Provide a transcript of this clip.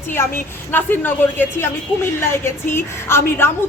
আমি নাসিরনগর গেছি, আমি কুমিল্লায় গেছি, আমি রামু।